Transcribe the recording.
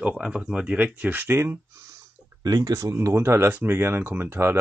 Auch einfach mal direkt hier stehen. Link ist unten drunter, lasst mir gerne einen Kommentar da.